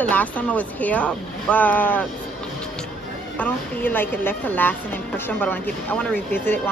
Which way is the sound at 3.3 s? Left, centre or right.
Centre.